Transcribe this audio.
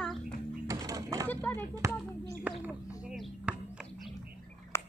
Dikit pa, dikit pa. Game.